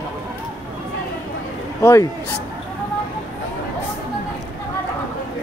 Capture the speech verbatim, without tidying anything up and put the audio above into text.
Hoy! Psst.